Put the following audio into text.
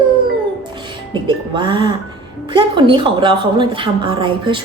เด็กๆว่า เพื่อนคนนี้ของเราเขากำลังจะทำอะไรเพื่อ